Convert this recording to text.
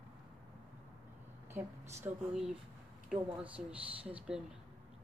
Can't still believe Duel Monsters has been.